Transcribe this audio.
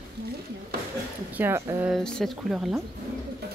Donc il y a cette couleur là.